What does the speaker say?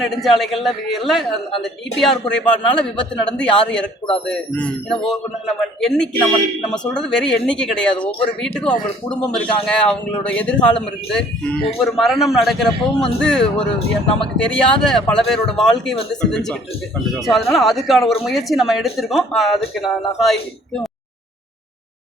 நெடுஞ்சாலைகள்ல எல்லாம் அந்த டிபிஆர் குறைபாடுனால விபத்து நடந்து யாரும் இறக்கக்கூடாது. ஏன்னா நம்ம எண்ணிக்கை, நம்ம சொல்றது வெறும் எண்ணிக்கை கிடையாது. ஒவ்வொரு வீட்டுக்கும் அவங்களுக்கு குடும்பம் இருக்காங்க, அவங்களோட எதிர்காலம் இருக்குது. ஒவ்வொரு மரணம் நடக்கிறப்பவும் வந்து ஒரு நமக்கு தெரியாத பல பேரோட வாழ்க்கை வந்து சிதைஞ்சிக்கிட்டு இருக்கு. ஸோ அதனால அதுக்கான ஒரு முயற்சி நம்ம எடுத்திருக்கோம். அதுக்கு நான் நகாய்க்கும்.